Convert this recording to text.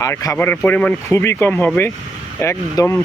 আর খাবারের পরিমাণ খুবই কম হবে, একদম।